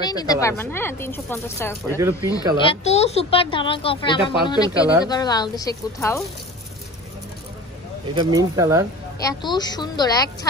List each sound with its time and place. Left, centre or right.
0.0 s speech: centre
8.4 s speech: centre
9.2 s speech: centre